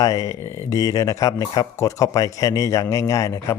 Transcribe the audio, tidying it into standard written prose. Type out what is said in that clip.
ดีเลยนะครับนะครับ กดเข้าไปแค่นี้อย่างง่าย ๆนะครับ